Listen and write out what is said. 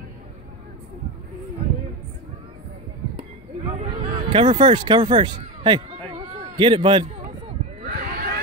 Cover first, cover first. Hey, get it, bud.